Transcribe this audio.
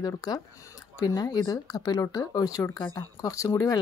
കൊടുക്കുക. പിന്നെ ഇത് കപ്പിലോട്ട് ഒഴിച്ചു കൊടുക്കുക കേട്ടോ. കുറച്ചും കൂടി വെള്ളം.